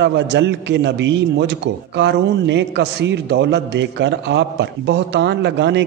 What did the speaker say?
वजल के नबी, मुझको कारून ने कसीर दौलत देकर आप पर बोहतान लगाने।